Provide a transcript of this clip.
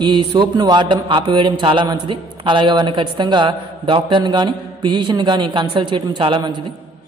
ఈ సోప్ను వాడడం ఆపివేయడం చాలా మంచిది. అలాగే వారిని ఖచ్చితంగా డాక్టర్ని కానీ ఫిజిషియన్ కానీ కన్సల్ట్ చేయడం చాలా మంచిది.